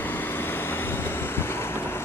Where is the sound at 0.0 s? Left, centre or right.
Left.